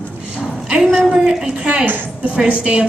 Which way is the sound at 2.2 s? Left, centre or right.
Right.